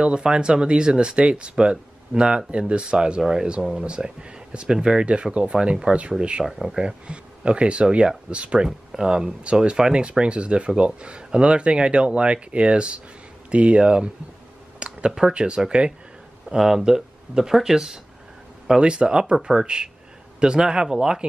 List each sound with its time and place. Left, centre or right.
0.0 s speech: right
6.4 s speech: centre
6.8 s speech: right
8.6 s speech: centre
14.8 s a sound: right
15.3 s speech: right
16.5 s speech: centre
18.8 s speech: right